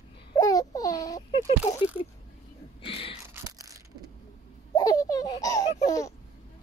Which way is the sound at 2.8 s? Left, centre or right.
Left.